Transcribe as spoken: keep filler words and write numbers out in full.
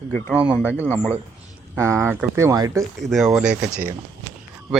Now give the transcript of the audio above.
കിട്ടണമെന്നുണ്ടെങ്കിൽ നമ്മൾ കൃത്യമായിട്ട് ഇതേപോലെയൊക്കെ ചെയ്യണം. അപ്പോൾ.